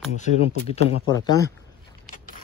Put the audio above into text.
Vamos a ir un poquito más por acá.